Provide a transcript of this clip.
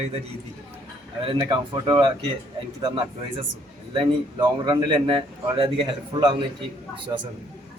ചെയ്ത രീതി, അവരെന്നെ കംഫർട്ടബിൾ ആക്കി എനിക്ക് തന്ന അഡ്വൈസസും എല്ലാം ഇനി ലോങ് റണ്ണിൽ എന്നെ വളരെയധികം ഹെൽപ്ഫുൾ ആവുമെന്ന് എനിക്ക് വിശ്വാസമുണ്ട്.